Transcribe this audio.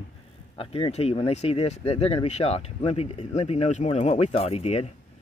I guarantee you, when they see this, they're going to be shocked. Limpy knows more than what we thought he did.